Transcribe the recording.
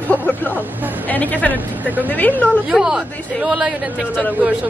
På vår plan. Ni kan följa mig på TikTok om ni vill. Lola Ja, Lola gjorde en TikTok igår som